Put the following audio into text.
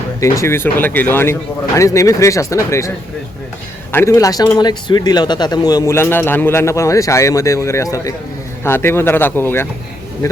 320 रुपयाला किलो. आणि आणि नेहमी फ्रेश असतं ना? Fresh. Fresh fresh. आणि तुम्ही लास्ट टाइमला मला एक स्वीट दिला होता, तर आता मुलांना, लहान मुलांना पण म्हणजे शाळेमध्ये वगैरे असतात ते, हां, ते पण जरा दाखव बघूया. नाही.